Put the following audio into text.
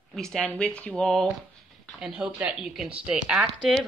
We stand with you all and hope that you can stay active.